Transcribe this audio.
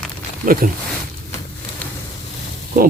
Bakın.